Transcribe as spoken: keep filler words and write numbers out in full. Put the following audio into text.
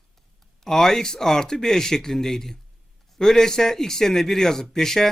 Ax artı b şeklindeydi. Öyleyse x yerine bir yazıp beşe.